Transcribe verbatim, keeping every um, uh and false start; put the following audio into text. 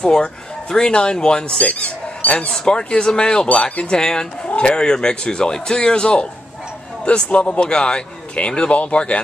Four three nine one six. And Sparky is a male, black and tan terrier mix who's only two years old. This lovable guy came to the Baldwin Park.